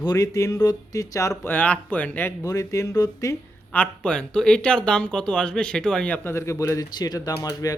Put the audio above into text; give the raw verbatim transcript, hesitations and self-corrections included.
ভরি তিন রত্তি চার আট পয়েন্ট, এক ভরি তিন রত্তি আট পয়েন্ট। তো এটার দাম কত আসবে সেটাও আমি আপনাদেরকে বলে দিচ্ছি। এটার দাম আসবে।